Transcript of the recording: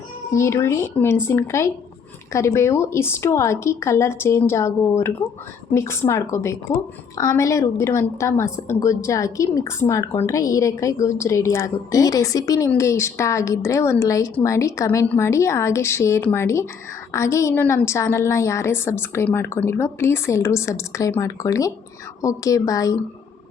ಈರುಳ್ಳಿ, ಮೆಣಸಿನ್ಕಾಯಿ, ಕರಿಬೇವು ಇಷ್ಟು ಹಾಕಿ ಕಲರ್ ಚೇಂಜ್ ಆಗುವವರೆಗೂ ಮಿಕ್ಸ್ ಮಾಡ್ಕೋಬೇಕು. ಆಮೇಲೆ ರುಬ್ಬಿರುವಂಥ ಗೊಜ್ಜು ಹಾಕಿ ಮಿಕ್ಸ್ ಮಾಡಿಕೊಂಡ್ರೆ ಹೀರೆಕಾಯಿ ಗೊಜ್ಜು ರೆಡಿ ಆಗುತ್ತೆ. ಈ ರೆಸಿಪಿ ನಿಮಗೆ ಇಷ್ಟ ಆಗಿದ್ದರೆ ಒಂದು ಲೈಕ್ ಮಾಡಿ, ಕಮೆಂಟ್ ಮಾಡಿ, ಹಾಗೆ ಶೇರ್ ಮಾಡಿ. ಹಾಗೆ ಇನ್ನು ನಮ್ಮ ಚಾನಲ್ನ ಯಾರೇ ಸಬ್ಸ್ಕ್ರೈಬ್ ಮಾಡ್ಕೊಂಡಿಲ್ವೋ, ಪ್ಲೀಸ್ ಎಲ್ಲರೂ ಸಬ್ಸ್ಕ್ರೈಬ್ ಮಾಡ್ಕೊಳ್ಳಿ. Okay, bye.